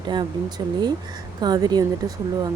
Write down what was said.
அப்படின்னு சொல்லி காவேரி வந்துட்டு சொல்லுவாங்க.